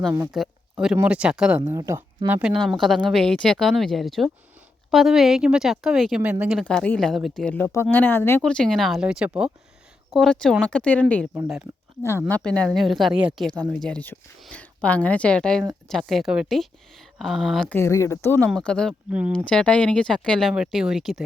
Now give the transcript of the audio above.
നമുക്ക് ഒരു മുറി ചക്ക തന്നു കേട്ടോ. എന്നാൽ പിന്നെ നമുക്കതങ്ങ് വേവിച്ചേക്കാമെന്ന് വിചാരിച്ചു. അപ്പോൾ അത് വേവിക്കുമ്പോൾ, ചക്ക വേവിക്കുമ്പോൾ എന്തെങ്കിലും കറിയില്ലാതെ പറ്റുകയില്ലല്ലോ. അപ്പോൾ അങ്ങനെ അതിനെക്കുറിച്ച് ഇങ്ങനെ ആലോചിച്ചപ്പോൾ കുറച്ച് ഉണക്കത്തിരണ്ടി ഇരിപ്പുണ്ടായിരുന്നു. എന്നാൽ പിന്നെ അതിനെ ഒരു കറിയാക്കിയേക്കാമെന്ന് വിചാരിച്ചു. അപ്പോൾ അങ്ങനെ ചേട്ടായി ചക്കയൊക്കെ വെട്ടി കീറിയെടുത്തു. നമുക്കത് ചേട്ടായി എനിക്ക് ചക്കയെല്ലാം വെട്ടി ഒരുക്കി തരും.